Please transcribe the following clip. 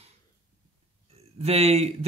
They